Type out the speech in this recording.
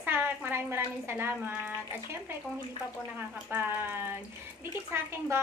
Maraming maraming salamat. At syempre, kung hindi pa po nakakapag-dikit sa aking